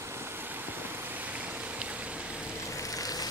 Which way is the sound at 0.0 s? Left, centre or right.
Right.